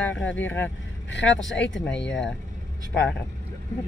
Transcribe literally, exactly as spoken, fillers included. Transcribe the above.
Daar uh, weer uh, gratis eten mee uh, sparen.